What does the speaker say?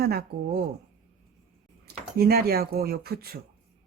놨고 미나리하고 요 부추.